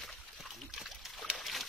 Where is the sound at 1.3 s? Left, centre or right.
Centre.